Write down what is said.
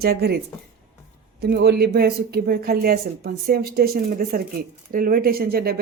घरीच. तुम्ही ओली भेळ, सुकी भेळ खाल्ली असेल, पण सेम स्टेशनमध्ये सारखी रेल्वे स्टेशनच्या डब्यात.